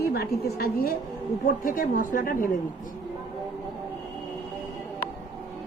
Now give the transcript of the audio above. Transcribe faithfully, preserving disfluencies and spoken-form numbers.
বাটিতে সাজিয়ে উপর থেকে মশলাটা ঢেলে দিচ্ছি।